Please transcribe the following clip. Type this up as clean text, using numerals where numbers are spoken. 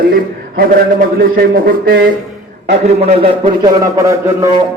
হাজারান মজলিস এই মুহূর্তে আখিরি মোনাজাত পরিচালনা করার জন্য।